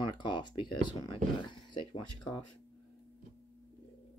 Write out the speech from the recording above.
Want to cough because, oh my god, it's like watch a cough.